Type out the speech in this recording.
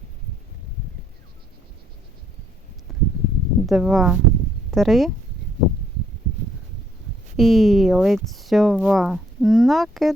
2, 3 і лицьова, накид.